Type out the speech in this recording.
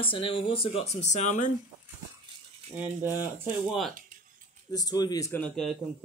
And then we've also got some salmon. And I'll tell you what, this tuovi is going to go